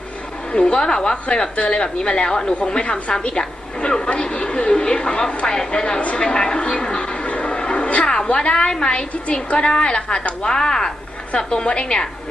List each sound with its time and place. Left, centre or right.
0.5 s a woman's voice: left
1.1 s a woman's voice: left
4.1 s a sound: left
5.5 s a woman's voice: left
6.1 s a sound: left
8.5 s a woman's voice: left
9.2 s a woman's voice: left
9.6 s a woman's voice: left
11.3 s a woman's voice: left